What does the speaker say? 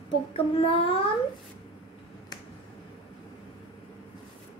Pokemon.